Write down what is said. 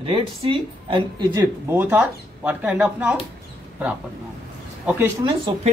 Red Sea and Egypt both are what kind of noun? Proper noun. Okay students, so.